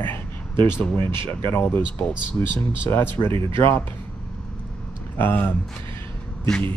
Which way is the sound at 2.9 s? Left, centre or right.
Left.